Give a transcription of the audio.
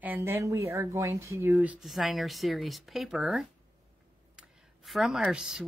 And then we are going to use Designer Series paper from our